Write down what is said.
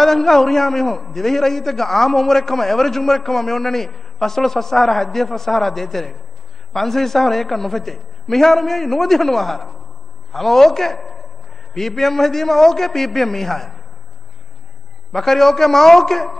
ހިނގާ ހުރިހާ މީހުން ދިވެހި ރައްޔިތެއްގެ އާއްމު އުމުރެއްކަމަށް، އެވަރެޖް އުމުރެއްކަމަށް މި އޮންނަނީ 65 އަހަރާ 75 އަހަރާ ދޭތެރޭގަ. 25 އަހަރު އެކަން ނުފެތޭ. މިހާރު މިއައީ 99 އަހަރަށް. ހަމަ އޯކޭ. ޕީޕީއެމް ހެދީމަ އޯކޭ، ޕީޕީއެމް މީހާޔަށް. ބަކަރި އޯކޭ، މާ އޯކޭ.